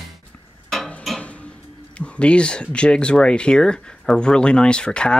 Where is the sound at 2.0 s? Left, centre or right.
Centre.